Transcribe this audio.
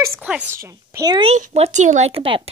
First question. Perry, what do you like about